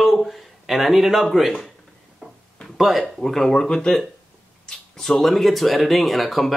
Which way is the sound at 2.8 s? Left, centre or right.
Centre.